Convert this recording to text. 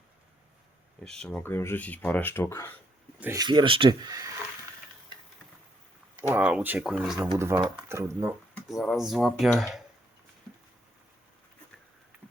Jeszcze mogę im rzucić parę sztuk tych świerszczy. Wow, uciekły mi znowu dwa. Trudno. Zaraz złapię.